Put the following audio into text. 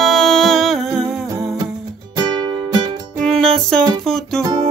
Nosso futuro.